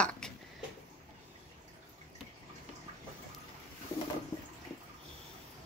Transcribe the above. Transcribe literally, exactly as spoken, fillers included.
Back.